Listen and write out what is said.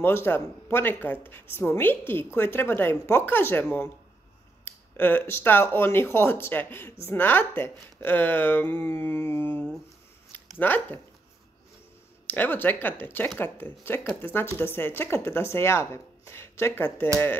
Možda ponekad smo mi ti koji treba da im pokažemo šta oni hoće. Znate? Znate? Evo čekate, čekate, čekate, znači čekate da se jave. Čekate.